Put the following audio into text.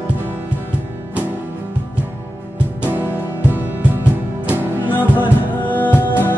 नभन।